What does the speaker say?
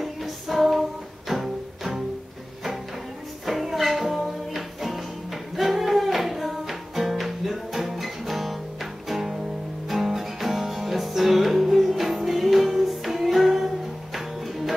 Your soul. It's the only thing that I know. No. I surrender.